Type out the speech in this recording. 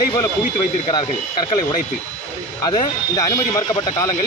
போல குவித்து வைத்திருக்கிறார்கள் கற்களை உடைத்து. அதை இந்த அனுமதி மறுக்கப்பட்ட காலங்களில்.